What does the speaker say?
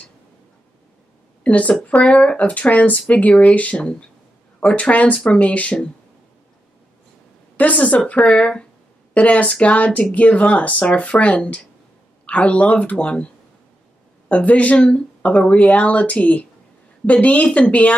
And it's a prayer of transfiguration or transformation. This is a prayer that asks God to give us, our friend, our loved one, a vision of a reality beneath and beyond.